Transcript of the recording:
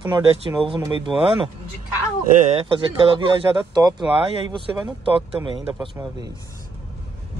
Pro Nordeste de novo no meio do ano. De carro? É, fazer aquela viajada top lá e aí você vai no toque também da próxima vez.